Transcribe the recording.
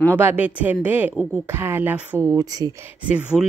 Ngoba bethembe ukukhala futhi. Sivula.